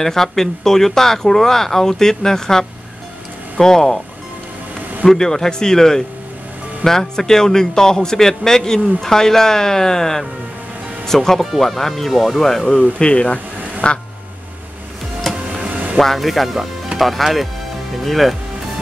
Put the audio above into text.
นะครับเป็น Toyota Corolla Altis นะครับ ก็ รุ่นเดียวกับแท็กซี่เลย นะสเกล1:61 Make in Thailand ส่งเข้าประกวดนะมีวอด้วยเออเท่นะอ่ะ วางด้วยกันก่อนต่อท้ายเลยอย่างนี้เลย